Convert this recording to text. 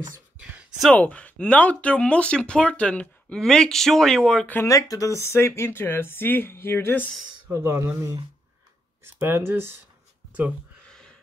So now the most important, make sure you are connected to the same internet. See here this, hold on, let me expand this. So.